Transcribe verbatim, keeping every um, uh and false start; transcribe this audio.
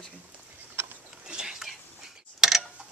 The trash can.